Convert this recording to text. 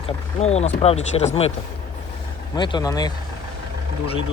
Ну, насправді через мито. Мито на них дуже і дуже.